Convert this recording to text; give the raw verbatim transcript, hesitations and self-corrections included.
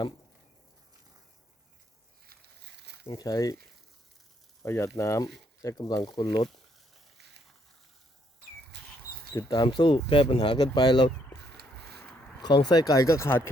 ำ ต้องใช้ ประหยัดน้ำใช้กำลังคนลด ติดตามสู้แก้ปัญหากันไปเรา คลองไส้ไก่ก็ขาด